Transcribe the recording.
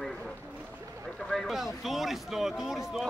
Turisti no.